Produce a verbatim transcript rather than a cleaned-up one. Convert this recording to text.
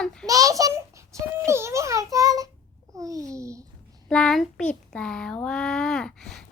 เน่ฉัน ฉันหนีไปหาเธอเลยอุ้ย ร้านปิดแล้วว่า